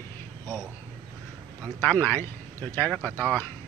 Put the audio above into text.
Ồ, khoảng 8 nải cho trái rất là to.